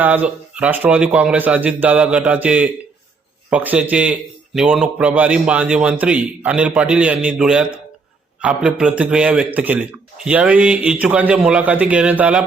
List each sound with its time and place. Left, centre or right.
0.0 s a man's voice: centre